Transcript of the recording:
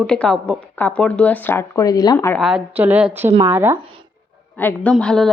উঠে কাপড় ধোয়া স্টার্ট করে দিলাম। আর আজ চলে যাচ্ছে মারা, একদম ভালো।